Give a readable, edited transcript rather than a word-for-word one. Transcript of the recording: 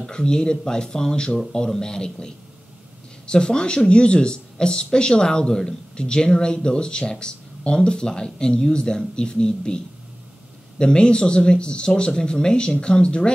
Created by Fonsure automatically. So Fonsure uses a special algorithm to generate those checks on the fly and use them if need be. The main source of information comes directly.